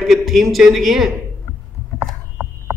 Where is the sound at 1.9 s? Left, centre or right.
Right.